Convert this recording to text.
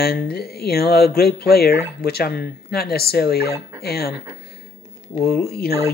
you know, a great player, which I'm not necessarily am, will, you know,